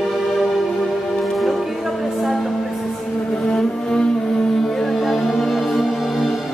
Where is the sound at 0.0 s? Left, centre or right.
Centre.